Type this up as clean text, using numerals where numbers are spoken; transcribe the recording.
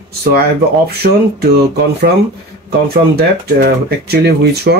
So I have the option to confirm that actually which one.